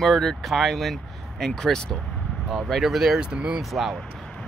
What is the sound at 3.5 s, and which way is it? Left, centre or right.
Speech, centre.